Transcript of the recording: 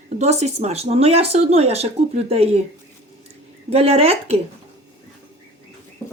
Досить смачно. Ну я все одно ще куплю теї галяретки.